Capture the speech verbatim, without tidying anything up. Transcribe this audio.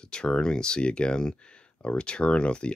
To turn, we can see again a return of the